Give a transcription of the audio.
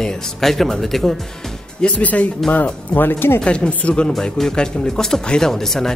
कार्यक्रम हामीले दिएको। यस विषयमा उहाँले किन कार्यक्रम सुरु गर्नुभएको, यो कार्यक्रमले कस्तो फाइदा हुँदैछ?